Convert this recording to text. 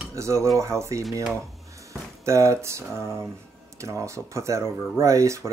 Is a little healthy meal that you can also put that over rice,